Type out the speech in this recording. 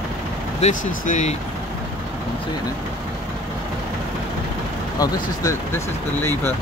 This is the, I can't see it now. Oh, this is the lever.